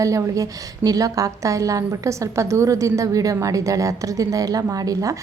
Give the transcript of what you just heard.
ಅವಳಿಗೆ ನಿಲ್ಲೋಕ್ಕಾಗ್ತಾ ಇಲ್ಲ ಅಂದ್ಬಿಟ್ಟು ಸ್ವಲ್ಪ ದೂರದಿಂದ ವೀಡಿಯೋ ಮಾಡಿದ್ದಾಳೆ, ಹತ್ರದಿಂದ ಎಲ್ಲ ಮಾಡಿಲ್ಲ.